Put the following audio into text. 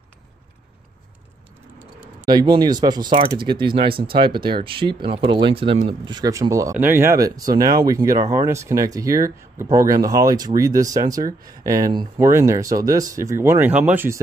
Now you will need a special socket to get these nice and tight, but they are cheap, and I'll put a link to them in the description below. And there you have it. So now we can get our harness connected here. We can program the Holley to read this sensor, and we're in there. So this, if you're wondering how much you